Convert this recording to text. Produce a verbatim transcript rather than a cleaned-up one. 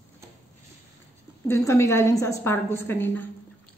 Doon kami galing sa asparagus kanina.